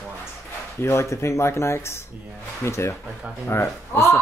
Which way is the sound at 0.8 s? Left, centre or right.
Left.